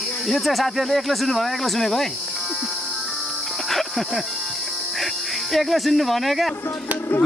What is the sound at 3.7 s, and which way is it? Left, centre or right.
Music, centre.